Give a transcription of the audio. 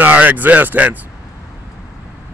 Our existence.